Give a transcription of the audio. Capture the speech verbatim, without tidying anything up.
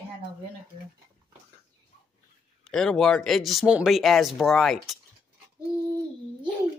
I had no vinegar. It'll work. It just won't be as bright.